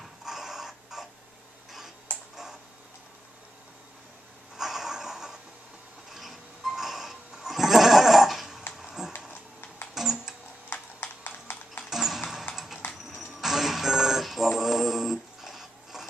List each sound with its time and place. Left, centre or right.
0.2 s printer: centre
4.6 s a sound: centre
6.1 s goat: centre
8.7 s a sound: centre
9.3 s typing: left
9.9 s music: centre
10.7 s clip-clop: left
11.9 s a sound: centre
12.5 s typing: centre
13.2 s music: centre